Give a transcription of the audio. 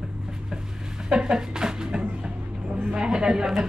Lemah dalam.